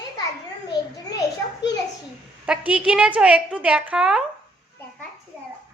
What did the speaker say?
তার জন্য মেয়ের জন্য এসব কিনেছি। তা কি কিনেছো একটু দেখাও। দেখাচ্ছি দাঁড়া।